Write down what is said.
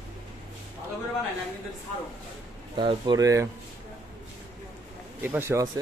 তারপরে এপাশেও আছে।